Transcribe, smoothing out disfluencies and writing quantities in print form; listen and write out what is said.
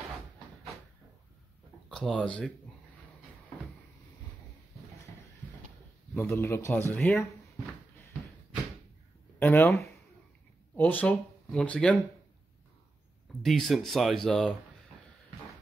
Closet. Another little closet here. And also, once again, decent size.